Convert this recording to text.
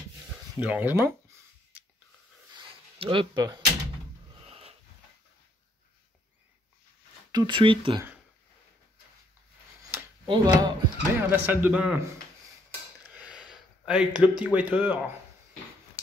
de rangement. Hop. Tout de suite, on va vers la salle de bain avec le petit waiter.